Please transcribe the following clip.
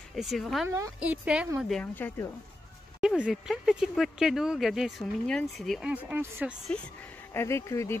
Et c'est vraiment hyper moderne, j'adore. Et vous avez plein de petites boîtes cadeaux, regardez, elles sont mignonnes, c'est des 11 11 sur 6 avec des